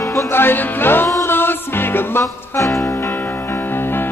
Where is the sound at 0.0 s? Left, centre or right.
Left.